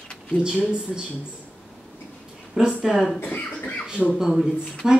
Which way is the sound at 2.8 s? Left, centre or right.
Centre.